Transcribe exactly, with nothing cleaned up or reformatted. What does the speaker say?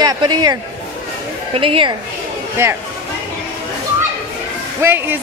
Yeah, put it here. Put it here. There. Wait, he's.